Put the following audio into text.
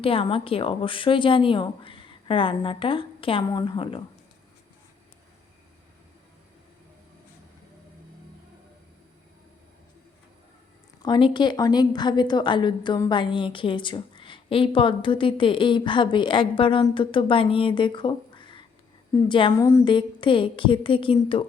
আমাকে অবশ্যই জানিও রান্নাটা কেমন হলো। অনেকে অনেকভাবে তো আলুর দম বানিয়ে খেয়েছো, এই পদ্ধতিতে এইভাবে একবার অন্তত বানিয়ে দেখো। যেমন দেখতে খেতে কিন্তু।